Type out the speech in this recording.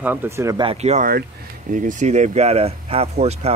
Pump that's in a backyard, and you can see they've got a half horsepower.